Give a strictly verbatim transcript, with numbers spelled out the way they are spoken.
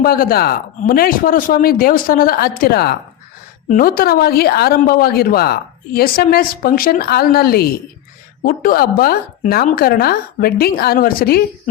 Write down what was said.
ಮುಂಭಾಗದ ಮುನೇಶ್ವರ ಸ್ವಾಮಿ ದೇವಸ್ಥಾನದ ಹತ್ತಿರ ನೂತನವಾಗಿ ಆರಂಭವಾಗಿರುವ S M S function ಹಾಲ್ನಲ್ಲಿ ಹುಟ್ಟುಹಬ್ಬ, ನಾಮಕರಣ, ವೆಡ್ಡಿಂಗ್ ಆನಿವರ್ಸರಿ.